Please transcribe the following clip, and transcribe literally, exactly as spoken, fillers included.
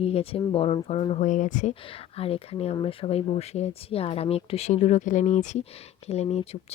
গেছে, বরণ ফরণ হয়ে গেছে। আর এখানে আমরা সবাই বসে আছি, আর আমি একটু সিঁদুরও খেলে নিয়েছি, খেলে নিয়ে চুপচাপ।